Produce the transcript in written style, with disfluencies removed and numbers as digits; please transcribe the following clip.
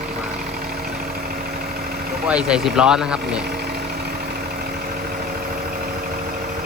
ยกอ้อยใส่10 ล้อนะครับเนี่ย